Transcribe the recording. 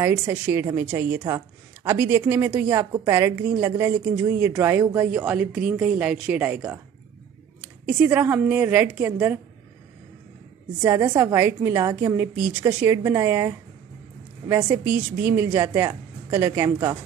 Light सा shade हमें चाहिए था। अभी देखने में तो ये आपको पैरेट ग्रीन लग रहा है, लेकिन जो ये ड्राई होगा ये ऑलिव ग्रीन का ही लाइट शेड आएगा। इसी तरह हमने रेड के अंदर ज़्यादा सा वाइट मिला के हमने पीच का शेड बनाया है। वैसे पीच भी मिल जाता है कलर कैम का।